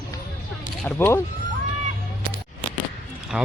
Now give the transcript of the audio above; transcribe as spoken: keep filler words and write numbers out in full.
अरे बोल.